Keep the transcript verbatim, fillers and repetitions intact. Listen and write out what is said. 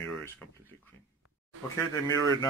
Mirror is completely clean. Okay, the mirror now.